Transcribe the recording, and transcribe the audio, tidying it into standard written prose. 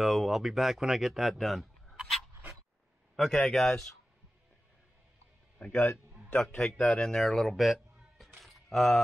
So I'll be back when I get that done. Okay guys, I got duct tape that in there a little bit.